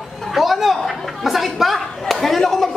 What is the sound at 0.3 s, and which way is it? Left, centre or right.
Chatter, centre.